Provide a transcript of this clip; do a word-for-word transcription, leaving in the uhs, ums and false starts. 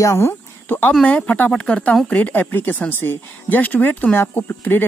हूँ। तो अब मैं फटाफट करता हूँ क्रेडिट एप्लीकेशन से। जस्ट वेट, तो मैं आपको क्रेडिट।